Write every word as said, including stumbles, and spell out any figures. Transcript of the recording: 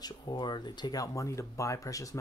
Or they take out money to buy precious metals.